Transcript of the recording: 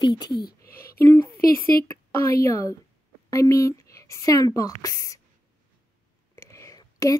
Inphysic IO. I mean Sandbox. Get.